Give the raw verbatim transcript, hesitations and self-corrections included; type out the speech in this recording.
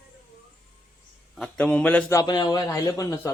आता मुंबईला सुद्धा आपण एवढं राहिलं पण नसतो.